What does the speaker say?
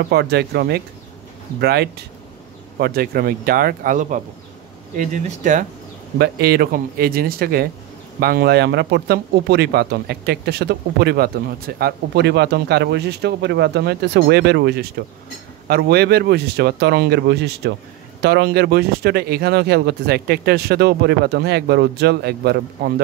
পর্যায়ক্রমিক ব্রাইট, পর্যায়ক্রমিক ডার্ক আলো পাবো। এই জিনিসটা বা এইরকম এই জিনিসটাকে বাংলায় আমরা পড়তাম উপরিপাতন। একটা একটার সাথে উপরিপাতন হচ্ছে। আর উপরিপাতন কার বৈশিষ্ট্য? উপরিপাতন হইতেছে ওয়েভের বৈশিষ্ট্য। আর ওয়েভের বৈশিষ্ট্য বা তরঙ্গের বৈশিষ্ট্য, তরঙ্গের বৈশিষ্ট্যটা এখানেও খেয়াল করতেছে, একটা একটার সাথে উপরিপাতন হয়, একবার উজ্জ্বল একবার অন্ধকার।